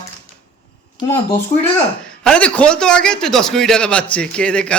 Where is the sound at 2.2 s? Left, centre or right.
Centre.